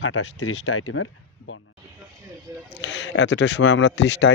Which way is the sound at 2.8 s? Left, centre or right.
Left.